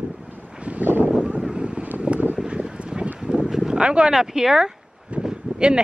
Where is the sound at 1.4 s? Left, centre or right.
Right.